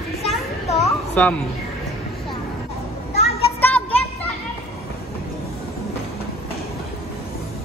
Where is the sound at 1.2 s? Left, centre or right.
Centre.